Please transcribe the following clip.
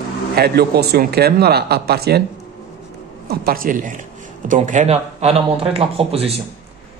هاد le quotient كامل راه appartient ل R. Donc هنا أنا مونطريت la proposition.